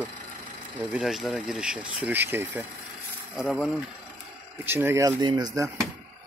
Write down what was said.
Virajlara girişi, sürüş keyfi. Arabanın içine geldiğimizde